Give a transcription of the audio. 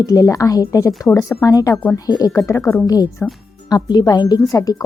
घेतलेलं आहे, त्याच्यात थोडंसं पाणी टाकून हे एकत्र करून घ्यायचं. आपली बाइंडिंगसाठी.